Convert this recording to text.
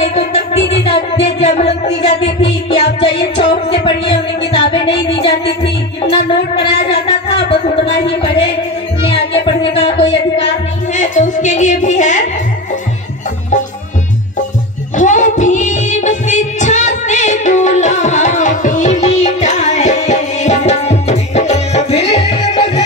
तो तख्ती दी जाती थी कि आप जाइए चौक से पढ़िए, उन्हें किताबें नहीं दी जाती थी। जितना नोट कराया जाता था बस उतना ही पढ़े, उन्हें आगे पढ़ने का कोई अधिकार नहीं है। तो उसके लिए भी है। हो भीम शिक्षा से गुलामी मिटाए।